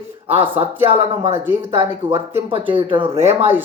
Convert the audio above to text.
ఆ సత్యాలను మన జీవితానికి వర్తింపచేయుటను రేమా.